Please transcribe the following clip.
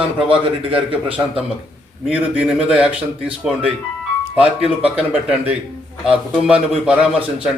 ప్రభాకర్ రెడ్డి గారికి, ప్రశాంతమ్మకి, మీరు దీని మీద యాక్షన్ తీసుకోండి, పార్టీలు పక్కన పెట్టండి, ఆ కుటుంబాన్ని పోయి పరామర్శించండి.